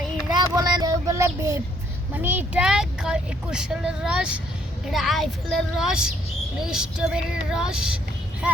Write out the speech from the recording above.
এরা বলে বলে বেব, মানে এটা কুশলের রস, এটা আইফেলের রস, এটা স্ট্রবেরির রস। হ্যাঁ।